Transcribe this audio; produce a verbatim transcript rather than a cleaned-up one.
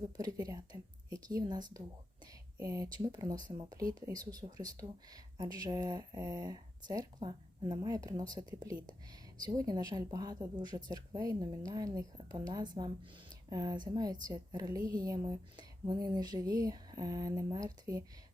Перевіряти, який в нас дух, чи ми приносимо плід Ісусу Христу, адже церква, вона має приносити плід. Сьогодні, на жаль, багато дуже церквей, номінальних, по назвам, займаються релігіями, вони не живі, не мертві.